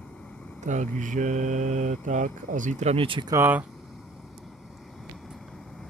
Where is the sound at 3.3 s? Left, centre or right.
Right.